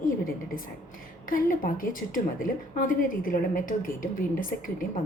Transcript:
ഈ വീടിന്റെ ഡിസൈൻ. കല്ല് പാകിയ ചുറ്റുമതിലും ആധുനിക രീതിയിലുള്ള മെറ്റൽ ഗേറ്റും വീടിന്റെ സെക്യൂരിറ്റിയും.